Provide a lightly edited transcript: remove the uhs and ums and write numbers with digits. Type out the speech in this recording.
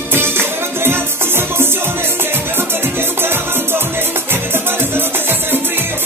Que me va a entregar sus emociones, que me va a pedir que nunca la abandone, que me taparé esta noche si hace frío.